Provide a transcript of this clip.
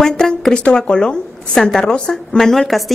Encuentran Cristóbal Colón, Santa Rosa, Manuel Castillo.